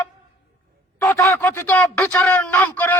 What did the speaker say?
তথাকথিত বিচারের নাম করে।